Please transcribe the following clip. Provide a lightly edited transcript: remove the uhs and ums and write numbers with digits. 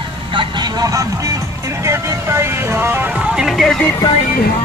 काकी हो अबकी इनके जीतई हो, इनके जीतई हो।